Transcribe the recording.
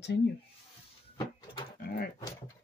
Continue. All right.